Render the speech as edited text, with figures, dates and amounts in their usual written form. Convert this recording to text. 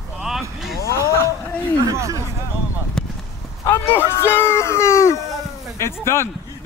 Amuzu! It's done.